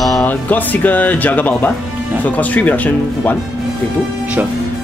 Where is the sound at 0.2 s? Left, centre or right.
Left.